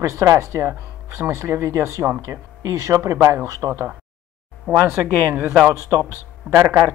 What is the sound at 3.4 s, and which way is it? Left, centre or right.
Speech, right.